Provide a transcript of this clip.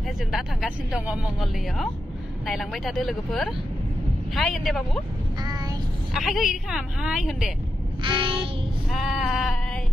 जों दा थांगासिनो दङ मंगलदैयाव, नायलांबाय थादो लोगोफोर। हाय होनदे बाबु, आखाइखौ इरि खालाम, हाय होनदे, हाय।